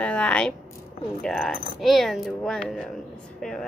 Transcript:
I got and one of the spirit.